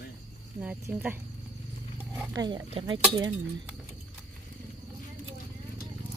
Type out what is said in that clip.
Là chín cái. Cái chẳng cái chia mà.